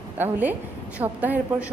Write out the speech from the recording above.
তাহলে সপ্তাহের পর।